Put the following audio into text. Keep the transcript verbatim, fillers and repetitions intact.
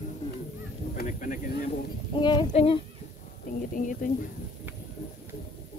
Pendek-pendek ininya, Bu. Enggak, itunya. Tinggi-tinggi itunya.